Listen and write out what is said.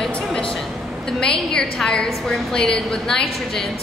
O2 mission. The main gear tires were inflated with nitrogen.